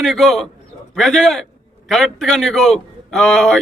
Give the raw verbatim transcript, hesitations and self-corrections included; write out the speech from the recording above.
నీకు ప్రజలే కరెక్ట్గా నీకు. ఆ,